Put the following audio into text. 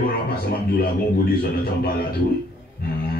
An pasan, m ap di w la, gon gwo dezòd nan Tampa la tou wi.